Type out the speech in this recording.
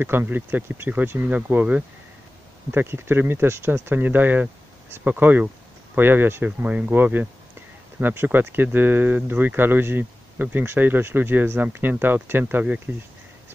Konflikt, jaki przychodzi mi do głowy i taki, który mi też często nie daje spokoju, pojawia się w mojej głowie. To na przykład, kiedy dwójka ludzi lub większa ilość ludzi jest zamknięta, odcięta w jakiś